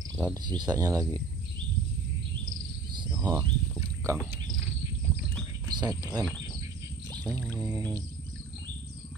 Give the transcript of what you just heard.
Ada sisanya lagi. Oh, tukang. Set rem. Set.